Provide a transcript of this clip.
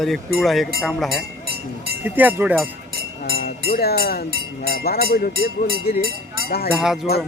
एक पिवळा आहे, एक तांबडा आहे. किती आहेत जोड्या आज? जोड्या 12 बैल होते, दोन गेले, 10. 10 जोड.